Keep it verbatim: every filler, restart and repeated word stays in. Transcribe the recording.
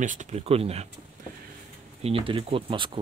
Место прикольное. И недалеко от Москвы.